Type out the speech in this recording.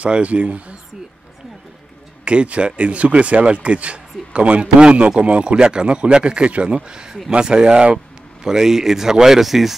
Sabes bien. Sí, quechua. En Sucre se habla el quechua. Sí. Como en Puno, como en Juliaca, ¿no? Juliaca es quechua, ¿no? Sí. Más allá, por ahí, en Desaguadero sí.